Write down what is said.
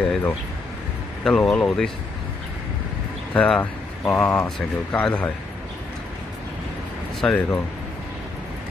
喺度，一路一路啲睇下，哇！成條街都係犀利到〜